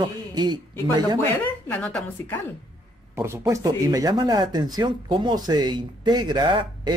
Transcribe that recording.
Y cuando puede, la nota musical. Por supuesto, y me llama la atención cómo se integra.